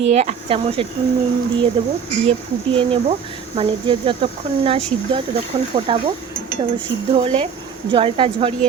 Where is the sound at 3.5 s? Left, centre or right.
Centre.